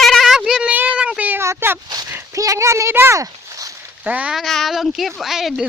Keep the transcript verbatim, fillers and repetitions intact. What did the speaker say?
นะครับคลิปนี้ตั้งปีขอจบเพียงแค่นี้เด้อ แต่การลงคลิปไอ้